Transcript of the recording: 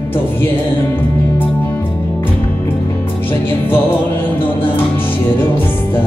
To wiem, że nie wolno nam się rozstać.